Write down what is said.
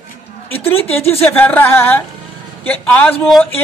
इतनी तेजी से फैल रहा है कि आज वो।